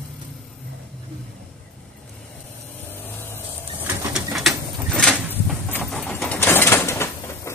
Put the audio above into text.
(no speech)